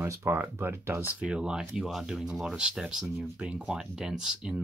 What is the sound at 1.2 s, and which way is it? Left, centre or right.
Speech, centre.